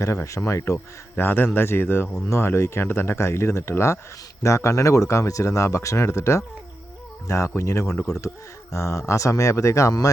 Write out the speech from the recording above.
വിഷമായിട്ടോ. രാധ എന്താ ചെയ്ത്, ഒന്നും ആലോചിക്കാണ്ട് തന്റെ കയ്യിലിരുന്നിട്ടുള്ള ആ കണ്ണന് കൊടുക്കാൻ വെച്ചിരുന്ന ആ ഭക്ഷണം എടുത്തിട്ട് ആ കുഞ്ഞിന് കൊണ്ട് കൊടുത്തു. ആ സമയമായപ്പോഴത്തേക്ക് അമ്മ